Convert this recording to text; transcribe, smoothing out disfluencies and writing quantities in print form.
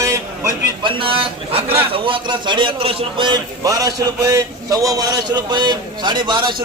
25, 50, 11, 11.25, 1150 रुपये, 1200 रुपये, 12.25 रुपये, 1250.